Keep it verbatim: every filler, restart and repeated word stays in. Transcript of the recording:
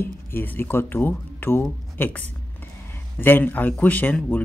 is equal to two x. Then our equation will